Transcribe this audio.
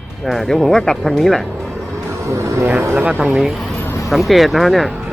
เดี๋ยวผมก็กลับทางนี้แหละ เนี่ยฮะแล้วก็ทางนี้ สังเกตนะฮะเนี่ย